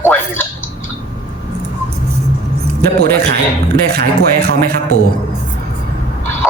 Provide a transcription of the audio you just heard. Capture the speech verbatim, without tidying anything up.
กล้วยนี่แหละ แล้วปู่ได้ขายได้ขายกล้วยให้เขาไหมครับปู่